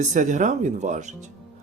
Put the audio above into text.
50 грам він важить.